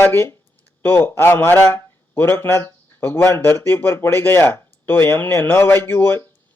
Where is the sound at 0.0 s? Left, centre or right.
Left.